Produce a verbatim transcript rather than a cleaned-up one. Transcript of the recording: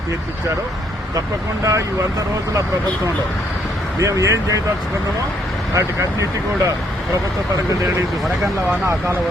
తీర్పిచ్చారు. తప్పకుండా ఈ వంద రోజుల ప్రభుత్వంలో మేము ఏం చేయదలుచుకున్నామో వాటికి అన్నిటి కూడా ప్రభుత్వ పరంగా నిర్ణయం. వడగండ్ల వాన, అకాల.